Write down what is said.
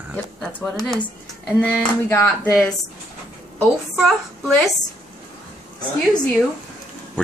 Yep, that's what it is. And then we got this Ofra Bliss. Excuse you.